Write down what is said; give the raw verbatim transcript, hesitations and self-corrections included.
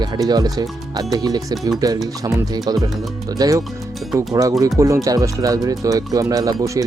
হাঁটি যাওয়া লেছে আর দেখি লেগছে ভিউটা আর কি সামন থেকে কতটা সুন্দর। তো যাই হোক, একটু ঘোরাঘুরি করলাম চারপাশটা রাজবাড়ি। তো একটু আমরা এলা বসে।